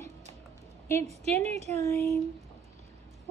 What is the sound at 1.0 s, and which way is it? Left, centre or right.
Speech, right.